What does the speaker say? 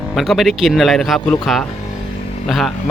มันก็ไม่ได้กินอะไรนะครับ คุณลูกค้า นะฮะ